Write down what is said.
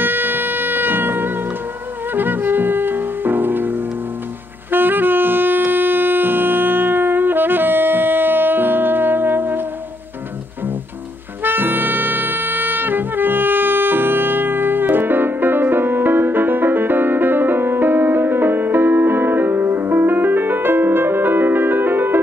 (no speech)